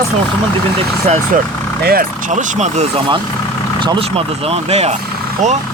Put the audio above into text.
Hortumun dibindeki sensör eğer çalışmadığı zaman veya o